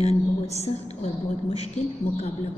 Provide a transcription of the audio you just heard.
बहुत सख्त और बहुत मुश्किल मुकाबला।